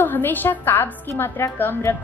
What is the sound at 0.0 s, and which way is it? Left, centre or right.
Speech, left.